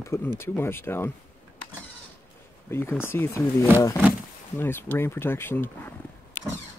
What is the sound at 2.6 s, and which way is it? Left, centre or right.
Speech, left.